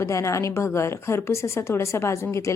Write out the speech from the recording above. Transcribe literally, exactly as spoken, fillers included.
साबुदाणा आणि भगर खरपूस असा थोडासा भाजून घेतलेला.